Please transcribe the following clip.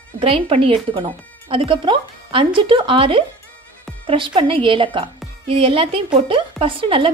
Grind பண்ணி எடுத்துக்கணும். அதுக்கப்புறம் 5 to 6 crush பண்ண ஏலக்காய், இது எல்லாத்தையும் போட்டு ஃபஸ்ட்டு நல்லா